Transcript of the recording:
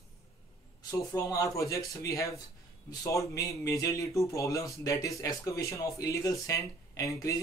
So from our projects we have solved majorly two problems, that is excavation of illegal sand and increasing